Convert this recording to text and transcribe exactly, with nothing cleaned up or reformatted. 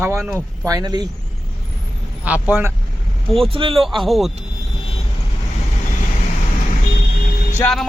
भावानो, finally आपण पोचलेलो आहोत चार.